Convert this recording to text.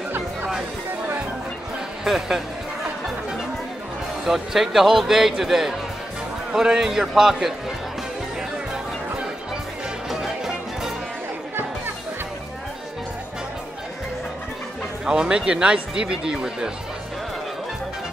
So take the whole day today. Put it in your pocket. I will make you a nice DVD with this.